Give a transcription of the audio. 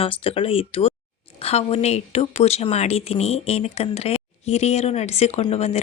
ವಸ್ತುಗಳು ಇದ್ವು, ಅವನ್ನೇ ಇಟ್ಟು ಪೂಜೆ ಮಾಡಿದ್ದೀನಿ. ಏನಕ್ಕಂದರೆ ಹಿರಿಯರು ನಡೆಸಿಕೊಂಡು ಬಂದಿರೋ.